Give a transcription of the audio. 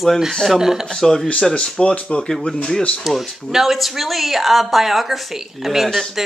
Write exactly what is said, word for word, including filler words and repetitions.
When some, so if you said a sports book, it wouldn't be a sports book. No, it's really a biography. I mean, the, Yes.